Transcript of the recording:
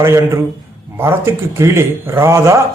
அன்று மரத்துக்கு கீழே ராதா.